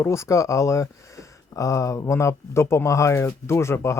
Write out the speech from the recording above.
Нагрузка, але вона допомагає дуже багато.